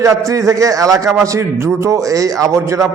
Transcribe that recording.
যাত্রী থেকে এলাকাবাসীর দ্রুত এই আবর্জনা।